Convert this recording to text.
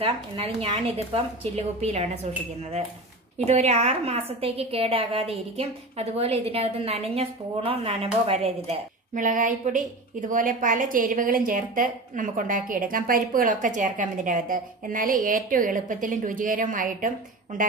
എന്നാലും ഞാനിതിപ്പം ചില്ലുകുപ്പിയിലാണ് സൂക്ഷിക്കുന്നത്. ഇതൊരു 6 മാസത്തേക്ക് കേടാകാതെ ഇരിക്കും. അതുപോലെ ഇതിനകത്ത് നനഞ്ഞ സ്പൂണോ നനവോ വരരുത്. മിളകായ്പ്പൊടി ഇതുപോലെ പല ചേരുവകളും ചേർത്ത് നമുക്കുണ്ടാക്കിയെടുക്കാം. പരിപ്പുകളൊക്കെ ചേർക്കാം ഇതിനകത്ത്. എന്നാൽ ഏറ്റവും എളുപ്പത്തിലും രുചികരമായിട്ടും ഉണ്ടാക്കി.